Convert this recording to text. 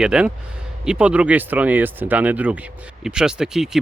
Jeden i po drugiej stronie jest dany drugi. I przez te kijki.